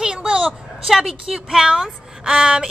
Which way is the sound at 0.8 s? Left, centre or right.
Centre.